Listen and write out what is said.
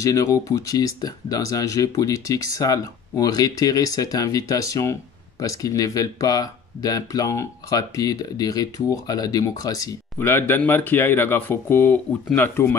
Généraux putschistes, dans un jeu politique sale, ont retiré cette invitation parce qu'ils ne veulent pas d'un plan rapide de retour à la démocratie. O la, Danemark y'a yira k'a fɔ ko u tɛna to.